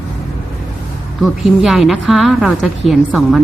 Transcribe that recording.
ตัวพิมพ์ใหญ่นะคะ เราจะเขียน2บรร